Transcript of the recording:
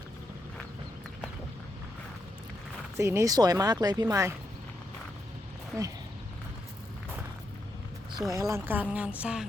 สีนี้สวยมากเลยพี่ไม้ นี่ สวยอลังการงานสร้าง